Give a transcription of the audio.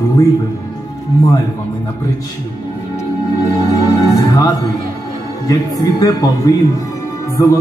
Ливими мальвами на причілку. Згадую, як цвіте полин.